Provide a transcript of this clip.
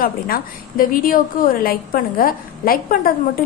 அப்படின்னா இந்த வீடியோவுக்கு ஒரு லைக் பண்ணுங்கள். லைக் பண்ணுறது மட்டும்